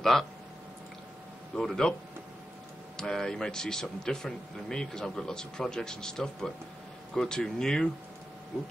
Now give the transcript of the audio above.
That, load it up. You might see something different than me because I've got lots of projects and stuff, but go to new,